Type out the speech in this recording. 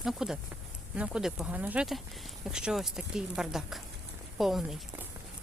Ну куди? Ну куди погано жити, якщо ось такий бардак повний.